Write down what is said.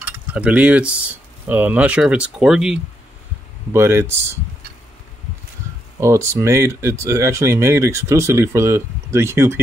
I believe it's not sure if it's Corgi, but it's, oh, it's actually made exclusively for the UP.